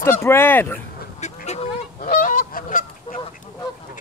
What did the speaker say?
The bread.